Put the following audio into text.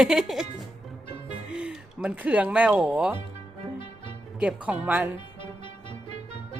มันเคืองแม่โอ เก็บของมัน